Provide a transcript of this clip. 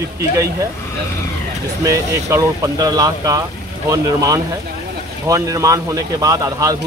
की गई है, जिसमें 1 करोड़ 15 लाख का भवन निर्माण है। भवन निर्माण होने के बाद आधारभूत।